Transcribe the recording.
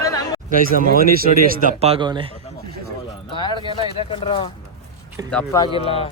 Guys, ನಮ್ಮ ಅವನೀಶ್ ನೋಡಿ ಎಷ್ಟು ದಪ್ಪ ಆಗವನೆ. ದಪ್ಪ ಆಗಿಲ್ಲ.